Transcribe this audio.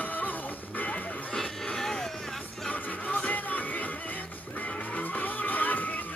Don't you know that I can't dance? Oh, no, I can't.